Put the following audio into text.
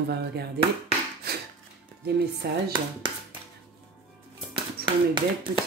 On va regarder des messages pour mes belles petites.